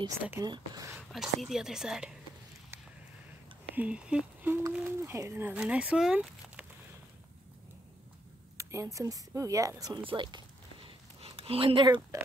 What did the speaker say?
Stuck in it. I'll just see the other side. Here's another nice one. And some, ooh yeah, this one's like, when they're